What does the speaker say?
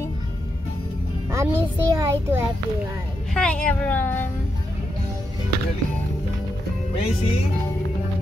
Mommy, say hi to everyone. Hi everyone. May I see?